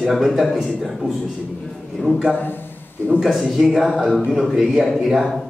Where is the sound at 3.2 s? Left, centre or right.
Centre.